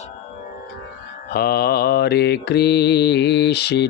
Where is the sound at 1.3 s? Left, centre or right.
Left.